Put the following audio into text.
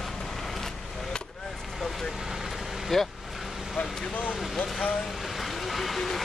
Can I ask something? Yeah. You know what time you will be?